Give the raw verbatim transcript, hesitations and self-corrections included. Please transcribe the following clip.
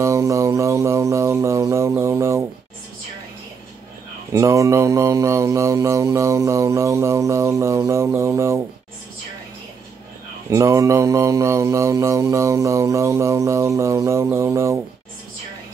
No, no, no, no, no, no, no, no, no. No, no, no, no, no, no, no, no, no, no, no, no, no, no, no. No, no, no, no, no, no, no, no, no, no, no, no, no, no, no.